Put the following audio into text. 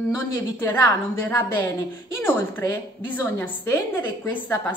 Non lieviterà, non verrà bene. Inoltre bisogna stendere questa